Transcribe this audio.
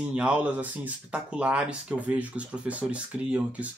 Aulas assim espetaculares que eu vejo que os professores criam, que os